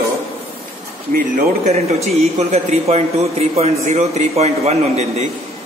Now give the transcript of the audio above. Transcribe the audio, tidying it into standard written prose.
మీ load current వచ్చి ఈక్వల్గా 3.2, 3.0, 3.1 ఉండింది.